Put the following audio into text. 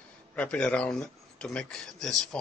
Wrap it around to make this form.